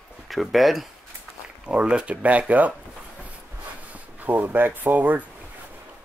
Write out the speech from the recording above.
To a bed, or lift it back up, pull it back forward.